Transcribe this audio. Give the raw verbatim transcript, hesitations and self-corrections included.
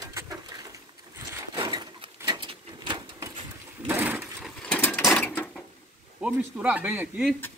Vou misturar bem aqui.